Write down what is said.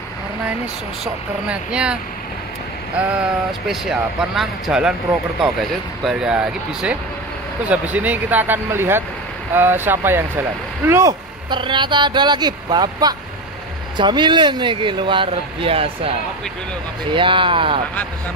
Karena ini sosok kernetnya spesial, pernah jalan Purwokerto guys. Lagi bisa. Terus habis ini kita akan melihat siapa yang jalan. Loh, ternyata ada lagi Bapak Jamilin nih, luar biasa. Ngopi dulu, ngopi. Siap. Semangat tetap.